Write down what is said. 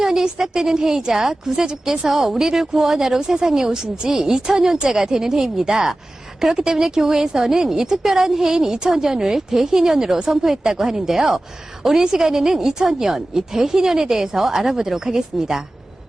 년이 시작되는 해이자 구세주께서 우리를 구원하러 세상에 오신 지 2000년째가 되는 해입니다. 그렇기 때문에 교회에서는 이 특별한 해인 2000년을 대희년으로 선포했다고 하는데요. 오늘 시간에는 2000년, 이 대희년에 대해서 알아보도록 하겠습니다.